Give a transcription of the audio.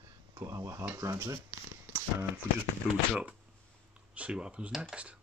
Put our hard drives in, and if we just boot up, see what happens next.